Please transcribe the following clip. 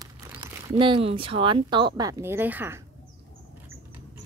1 ช้อนโต๊ะแบบนี้เลยค่ะ